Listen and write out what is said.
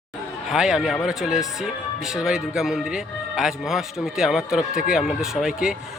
High, আমি আবারও চলে এসেছি বিশ্বাসবাড়ি দুর্গা মন্দিরে। আজ মহাঅষ্টমীতে আমার তরফ থেকে আপনাদের সবাইকে